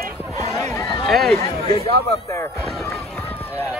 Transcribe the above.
Hey, good job up there. Yeah.